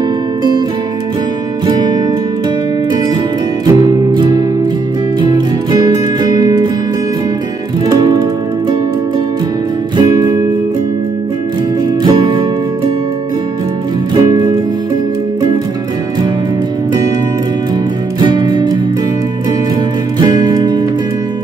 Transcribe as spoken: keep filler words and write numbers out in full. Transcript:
(no speech)